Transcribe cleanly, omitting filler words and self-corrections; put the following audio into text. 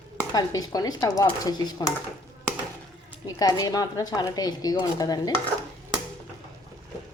కలిపేసుకొని stove off చేసేసుకోండి. ఈ కర్రీ మాత్రం చాలా టేస్టీగా ఉంటుందండి.